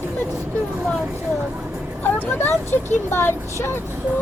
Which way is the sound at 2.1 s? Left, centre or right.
Left.